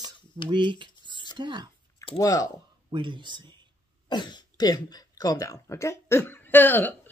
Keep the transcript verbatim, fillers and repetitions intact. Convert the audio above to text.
Week, Steph. Well. Wait till you see. Pam, calm down, okay?